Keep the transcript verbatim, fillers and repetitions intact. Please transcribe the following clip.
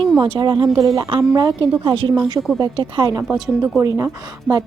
মজার আলহামদুলিল্লাহ। আমরা কিন্তু খাসির মাংস খুব একটা খাই না, পছন্দ করি না, বাট।